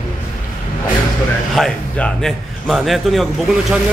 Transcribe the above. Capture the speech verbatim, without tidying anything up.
よろしくお願いします。はい、じゃあね、まあね、とにかく僕のチャンネル。